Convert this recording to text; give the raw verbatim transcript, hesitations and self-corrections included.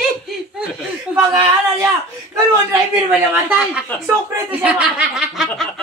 Pag-aala niya, kalwa driver ba namatay? Sukret siya.